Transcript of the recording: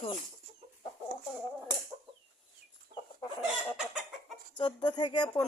14 থেকে